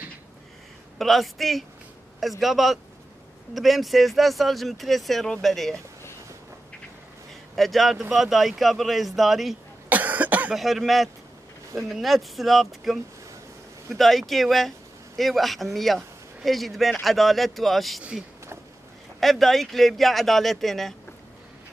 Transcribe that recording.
Bi rastî ez gava dibêm 13 sal ji min tirê sê ro berê ye. Ez car diva dayika bi rêzdarî, bi hurmet, bi minet silav dikim ku dayikê we ê we hemiya hê jî dibên edalet û aşitî. Ev dayik lêviya edaletê ne.